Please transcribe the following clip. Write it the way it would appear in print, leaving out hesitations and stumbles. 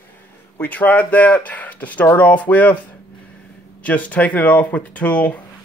We tried that to start off with, just taking it off with the tool.